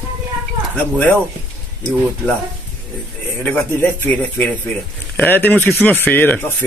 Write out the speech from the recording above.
Samuel e o outro lá. O negócio dele é feira, é feira, é feira. É, tem uns que filmam feira. Só feira.